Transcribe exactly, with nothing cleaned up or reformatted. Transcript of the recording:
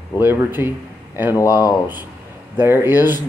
liberty, and laws. There is